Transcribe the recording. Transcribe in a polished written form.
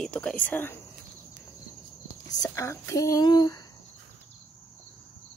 Dito guys ha. Sa aking